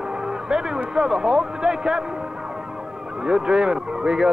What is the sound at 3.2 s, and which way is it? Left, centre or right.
Speech, right.